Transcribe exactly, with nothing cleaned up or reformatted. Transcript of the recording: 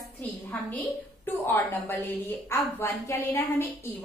Three, हमने to odd number ले लिए। अब वन क्या लेना है हमें, इवन।